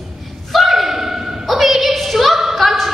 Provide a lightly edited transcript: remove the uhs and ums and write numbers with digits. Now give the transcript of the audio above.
Finally, obedience to our country.